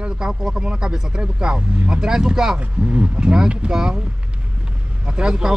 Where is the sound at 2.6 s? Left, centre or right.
Right.